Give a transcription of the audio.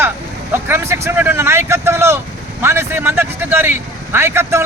ఒక క్రమశిక్షణ ఉన్నటువంటి నాయకత్వంలో మాన్యశ్రీ మందకృష్ణ గారి నాయకత్వంలో.